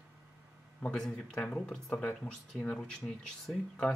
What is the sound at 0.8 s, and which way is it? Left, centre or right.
Speech, centre.